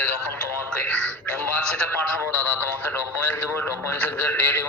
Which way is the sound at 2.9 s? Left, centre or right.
Left.